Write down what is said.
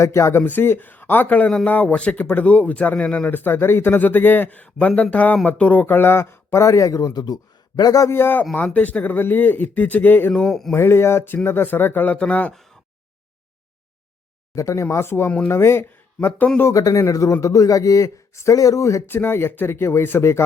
ಸ್ಥಳಕ್ಕೆ ಆಗಮಿಸಿ ಆ ಕಳ್ಳನನ್ನ ವಶಕ್ಕೆ ಪಡೆದು ವಿಚಾರಣೆಯನ್ನು ನಡೆಸ್ತಾ ಇದ್ದಾರೆ. ಈತನ ಜೊತೆಗೆ ಬಂದಂತಹ ಮತ್ತೋರ್ವ ಕಳ್ಳ ಪರಾರಿಯಾಗಿರುವಂಥದ್ದು. ಬೆಳಗಾವಿಯ ಮಹಾಂತೇಶ್ ನಗರದಲ್ಲಿ ಇತ್ತೀಚೆಗೆ ಮಹಿಳೆಯ ಚಿನ್ನದ ಸರ ಕಳ್ಳತನ ಘಟನೆ ಮಾಸುವ ಮುನ್ನವೇ ಮತ್ತೊಂದು ಘಟನೆ ನಡೆದಿರುವಂಥದ್ದು. ಹೀಗಾಗಿ ಸ್ಥಳೀಯರು ಹೆಚ್ಚಿನ ಎಚ್ಚರಿಕೆ ವಹಿಸಬೇಕಾ.